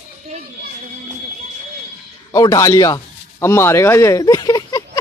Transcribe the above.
और उठा लिया, अब मारेगा ये।